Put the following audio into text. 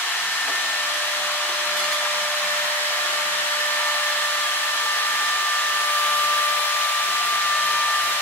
(no speech)